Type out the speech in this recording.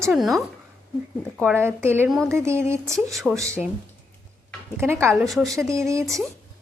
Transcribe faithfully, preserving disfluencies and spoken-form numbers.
জন্য কড়াই তেলের মধ্যে দিয়ে দিচ্ছি সর্ষে। এখানে কালো সর্ষে দিয়ে দিয়েছি।